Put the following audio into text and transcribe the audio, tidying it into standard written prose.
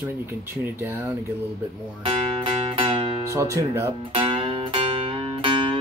You can tune it down and get a little bit more. So I'll tune it up.